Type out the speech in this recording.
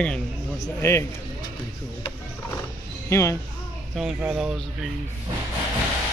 With the egg. It's pretty cool. Anyway, it's only $5 a piece.